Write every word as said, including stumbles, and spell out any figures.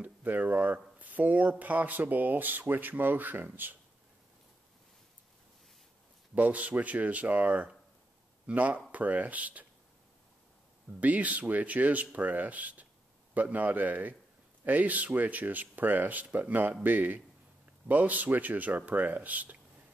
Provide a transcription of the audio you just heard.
There are four possible switch motions. Both switches are not pressed. B switch is pressed, but not A. A switch is pressed, but not B. Both switches are pressed.